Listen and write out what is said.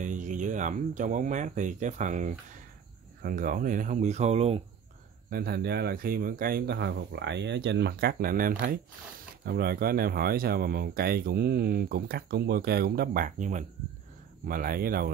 Giữ ẩm cho bóng mát thì cái phần gỗ này nó không bị khô luôn, nên thành ra là khi mà cây chúng ta hồi phục lại ở trên mặt cắt này anh em thấy. Xong rồi có anh em hỏi sao mà một cây cũng cắt, cũng bôi kê, cũng đắp bạc như mình mà lại cái đầu.